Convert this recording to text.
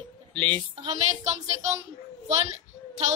Please. हमें कम से कम 1000।